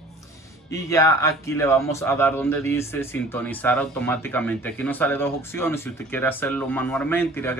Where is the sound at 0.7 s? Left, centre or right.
Centre.